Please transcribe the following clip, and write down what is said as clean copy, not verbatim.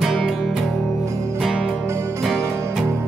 (no speech)